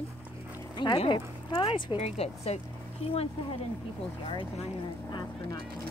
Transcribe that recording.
Hi, babe. Hi, sweetie. Very good. So she wants to head in people's yards, and I'm going to ask her not to do